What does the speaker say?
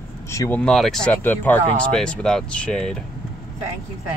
She will not accept a parking space without shade. Thank you.